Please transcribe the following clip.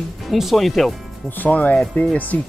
Um sonho teu? Um sonho é ter